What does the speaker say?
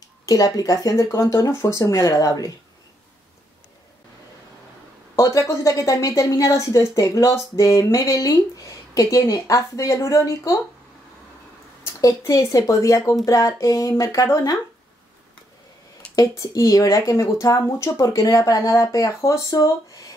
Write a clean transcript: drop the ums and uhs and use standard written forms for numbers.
que la aplicación del contorno fuese muy agradable. Otra cosita que también he terminado ha sido este gloss de Maybelline, que tiene ácido hialurónico. Este se podía comprar en Mercadona. Y de verdad que me gustaba mucho porque no era para nada pegajoso.